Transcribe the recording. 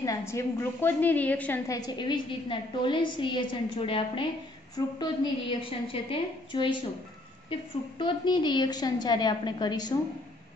જેમ ગ્લુકોઝની રિએક્શન થાય છે એવી જ રીતના ટોલેન્સ રિએજન્ટ જોડે આપણે ફ્રુક્ટોઝની રિએક્શન છે તે જોઈશું કે ફ્રુક્ટોઝની રિએક્શન જ્યારે આપણે કરીશું.